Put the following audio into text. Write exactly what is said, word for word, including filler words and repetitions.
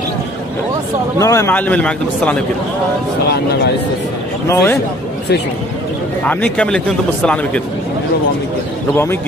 نوع يا معلم اللي معاك ده بالصلاة على النبي كده؟ الصلاة على النبي عليه الصلاة والسلام. نوعه إيه؟ فيشن. عاملين كام الاثنين دول بالصلاة على النبي كده؟ أربعمية جنيه. أربعمية.